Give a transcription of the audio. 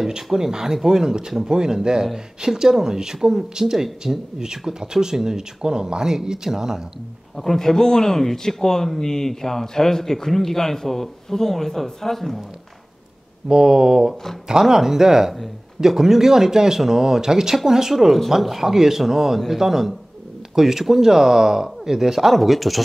유치권이 많이 보이는 것처럼 보이는데 네. 실제로는 유치권 진짜 유치권 다툴 수 있는 유치권은 많이 있지는 않아요. 아, 그럼 대부분은 유치권이 그냥 자연스럽게 금융기관에서 소송을 해서 사라지는 건가요? 뭐 다는 아닌데 네. 이제 금융기관 입장에서는 자기 채권 회수를 그렇죠. 하기 위해서는 네. 일단은 그 유치권자에 대해서 알아보겠죠.